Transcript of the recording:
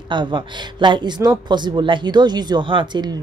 have am. Like, it's not possible. Like, you don't use your hand to.